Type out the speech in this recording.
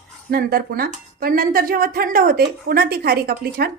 नंतर पुन्हा, पण नंतर जेव्हा थंड होते पुन्हा ती खारीक आपली छान.